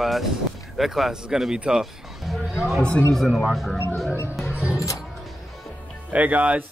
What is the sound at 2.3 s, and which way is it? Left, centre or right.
Speech, centre.